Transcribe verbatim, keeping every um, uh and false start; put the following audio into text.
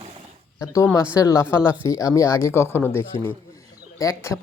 এত মাছের লাফালাফি আমি আগে কখনো দেখিনি। এক।